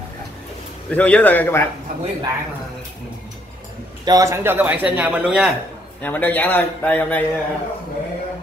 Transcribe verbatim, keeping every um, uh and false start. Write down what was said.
Đi xuống dưới thôi các bạn. Cho sẵn cho các bạn xem nhà mình luôn nha. Nhà mình đơn giản thôi. Đây hôm nay.